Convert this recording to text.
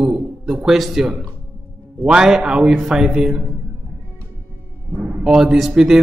The question, why are we fighting or disputing?